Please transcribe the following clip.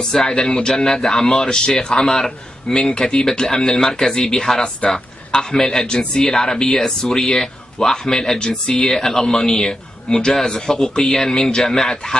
المساعد المجند عمار الشيخ عمر من كتيبة الأمن المركزي بحرستا. أحمل الجنسية العربية السورية وأحمل الجنسية الألمانية، مجاز حقوقيا من جامعة.